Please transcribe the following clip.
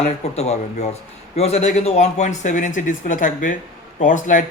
Collect করতে পারবেন viewers. Viewers, এটা কিন্তু 1.7 ইঞ্চি ডিসপ্লে থাকবে, টর্চ লাইট।